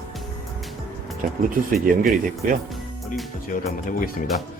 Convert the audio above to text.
자, 블루투스 이제 연결이 됐고요. 머리부터 제어를 한번 해보겠습니다.